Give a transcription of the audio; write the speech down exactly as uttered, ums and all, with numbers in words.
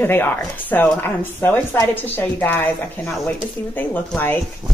Here they are. So I'm so excited to show you guys. I cannot wait to see what they look like.